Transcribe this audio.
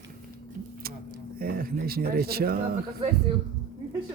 Ех, нижній рычаг. Фотосесію.